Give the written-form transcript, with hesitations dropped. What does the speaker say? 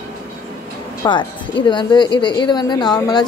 Park. இது வந்து நார்மலாக.